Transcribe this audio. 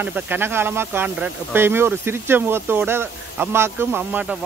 இப்போ கனகாலமாக காண்றேன். எப்பயுமே ஒரு சிரிச்ச முகத்தோட அம்மாக்கும் அம்மாட்ட.